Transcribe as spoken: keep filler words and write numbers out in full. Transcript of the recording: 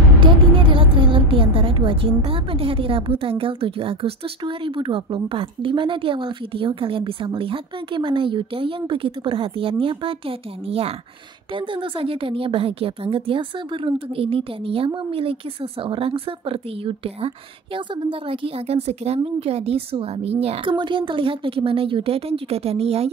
Dan ini adalah trailer di antara dua cinta pada hari Rabu tanggal tujuh Agustus dua ribu dua puluh empat, di mana di awal video kalian bisa melihat bagaimana Yuda yang begitu perhatiannya pada Dania. Dan tentu saja Dania bahagia banget ya, seberuntung ini Dania memiliki seseorang seperti Yuda yang sebentar lagi akan segera menjadi suaminya. Kemudian terlihat bagaimana Yuda dan juga Dania.